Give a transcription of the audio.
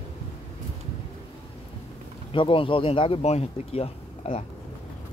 Joga o anzol dentro d'água é bom, gente, aqui, ó. Olha lá.